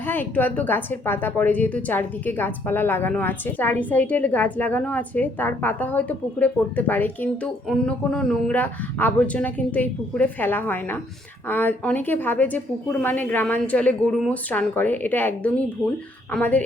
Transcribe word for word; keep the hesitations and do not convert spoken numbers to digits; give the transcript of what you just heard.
হ্যাঁ, একটু আধটু গাছের পাতা পড়ে, যেহেতু চারদিকে গাছপালা লাগানো আছে, চারি সাইডের গাছ লাগানো আছে, তার পাতা হয়তো পুকুরে পড়তে পারে, কিন্তু অন্য কোনো নোংরা আবর্জনা কিন্তু এই পুকুরে ফেলা হয় না। আর অনেকে ভাবে যে পুকুর মানে গ্রামাঞ্চলে গরু মোষ স্নান করে, এটা একদমই ভুল। আমাদের।